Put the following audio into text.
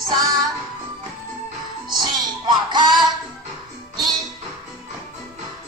三、四，换跤，一。